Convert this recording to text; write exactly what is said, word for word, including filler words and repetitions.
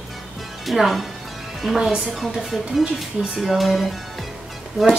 Não. Mãe, essa conta foi tão difícil, galera. Eu acho.